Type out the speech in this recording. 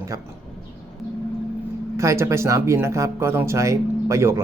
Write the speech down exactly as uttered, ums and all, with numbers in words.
ครับ ใครจะไปสนามบินนะครับ ก็ต้องใช้ประโยคเหล่า